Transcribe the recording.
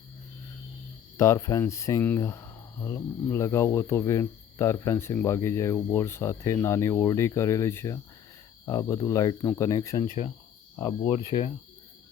તાર ફેન્સિંગ લગાવવો તો બી તાર ફેન્સિંગ ભાગી જાય એવું બોર સાથે નાની ઓરડી કરેલી છે. આ બધું લાઇટનું કનેક્શન છે. આ બોર છે.